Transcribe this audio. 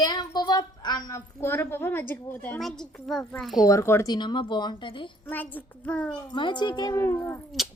ఏం పువ్వ అన్న, కూర పువ్వ, మజ్జిగ పువ్వు? మజ్జిగ. కూర కూడా తినమ్మా, బాగుంటది. మజ్జిగ. మజ్జిగ.